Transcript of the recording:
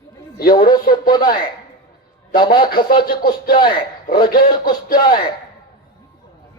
एवढं सोपं नाही. दमाखसाची कुस्ती आहे, रगेल कुस्ती आहे.